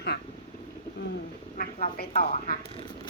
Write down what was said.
ค่ะ มาเราไปต่อค่ะ